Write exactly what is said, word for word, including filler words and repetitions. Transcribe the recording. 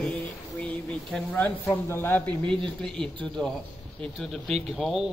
We, we, we can run from the lab immediately into the into the big hall.